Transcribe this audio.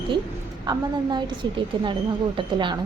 അമ്മ നന്നായിട്ട് ചെടിയൊക്കെ നടുന്ന കൂട്ടത്തിലാണ്.